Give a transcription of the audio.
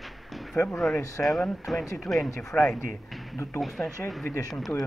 February 7, 2020, Friday, 2020.